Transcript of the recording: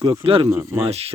Gökler mi? Maşallah.